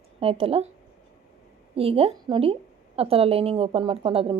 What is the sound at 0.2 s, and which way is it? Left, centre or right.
Speech, right.